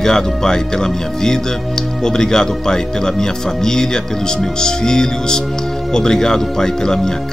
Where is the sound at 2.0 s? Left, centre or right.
Centre.